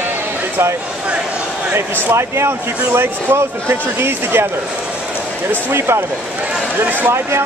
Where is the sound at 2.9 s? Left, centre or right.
Right.